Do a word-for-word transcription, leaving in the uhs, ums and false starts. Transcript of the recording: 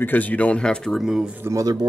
Because you don't have to remove the motherboard.